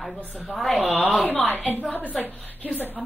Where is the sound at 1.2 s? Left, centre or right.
Left.